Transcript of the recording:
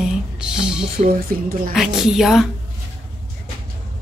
A Flor vindo lá. Aqui, ó.